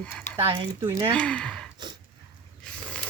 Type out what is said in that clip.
ตายให้อีตุ้ยแน่